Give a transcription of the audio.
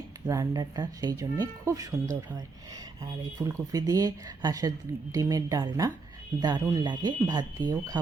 রান্নাটা সেই জন্যে খুব সুন্দর হয়। আর এই ফুলকপি দিয়ে হাঁসের ডিমের ডালনা দারুণ লাগে, ভাত দিয়েও খাওয়া।